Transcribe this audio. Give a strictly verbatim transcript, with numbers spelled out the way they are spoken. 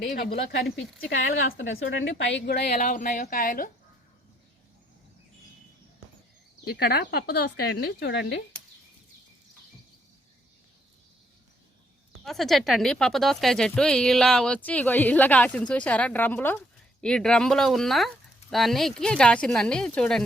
డబ్బులో కానీ పిచ్చి కాయలు కాస్తున్నాయి చూడండి. పైకి కూడా ఎలా ఉన్నాయో కాయలు. ఇక్కడ పప్పు దోసకాయ అండి చూడండి. దోస చెట్టు అండి, పప్పు దోసకాయ చెట్టు. ఇలా వచ్చి ఇగో ఇలా కాసింది చూసారా డ్రమ్ములో. ఈ డ్రమ్ములో ఉన్న దానికి కాసిందండి చూడండి.